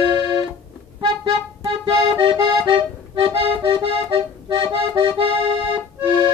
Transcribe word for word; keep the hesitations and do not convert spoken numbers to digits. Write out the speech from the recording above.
(no speech)